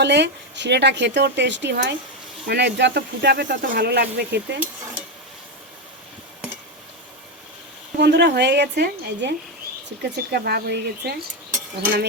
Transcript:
ফলে শিরাটা খেতেও টেস্টি হয়, মানে যত ফুটাবে তত ভালো লাগবে খেতে। বন্ধুরা হয়ে গেছে, এই যে ছিটকা ছিটকা ভাব হয়ে গেছে। এখন আমি